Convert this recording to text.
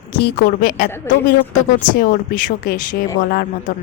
কি করবে, এত বিরক্ত করছে ওর পিসোকে সে বলার মতন।